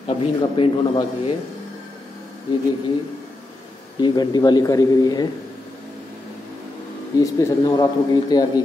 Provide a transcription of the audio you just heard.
अभी इनका पेंट होना बाकी है। ये देखिए, ये घंटी वाली कारीगरी है। ये स्पेशल नवरात्रों के लिए तैयार की।